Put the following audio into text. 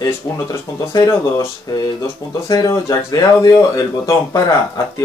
Es 1 3.0, 2 2.0, jacks de audio, el botón para